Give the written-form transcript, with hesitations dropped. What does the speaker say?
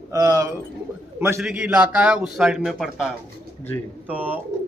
मशरकी इलाका है, उस साइड में पड़ता है वो। जी। तो।